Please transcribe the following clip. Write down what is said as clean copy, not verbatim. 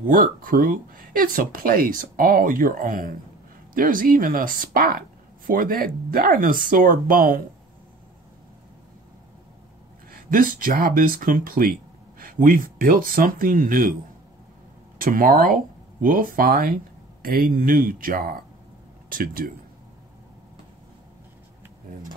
Work, crew. It's a place all your own. There's even a spot for that dinosaur bone. This job is complete. We've built something new. Tomorrow, we'll find a new job to do. And